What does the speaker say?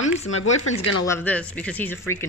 My boyfriend's gonna love this because he's a freaking